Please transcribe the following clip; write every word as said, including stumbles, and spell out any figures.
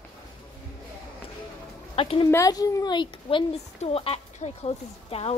I can imagine like when the store actually closes down.